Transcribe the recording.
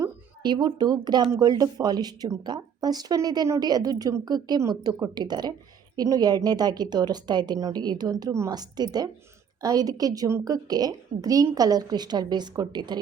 ಇವು 2 gram gold polish jhumka. First one ಇದೆ ನೋಡಿ, ಅದು ಜುಮ್ಕಕ್ಕೆ ಮುತ್ತು ಕೊಟ್ಟಿದ್ದಾರೆ. ಇನ್ನು ಎರಡನೇದಾಗಿ ತೋರಿಸ್ತಾ ಇದ್ದೀನಿ ನೋಡಿ, ಇದು ಅಂತೂ ಮಸ್ತ್ ಇದೆ. ಇದಕ್ಕೆ ಜುಮ್ಕಕ್ಕೆ green colour crystal base ಕೊಟ್ಟಿದ್ದಾರೆ.